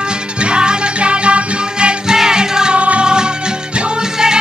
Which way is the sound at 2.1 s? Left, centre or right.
Right.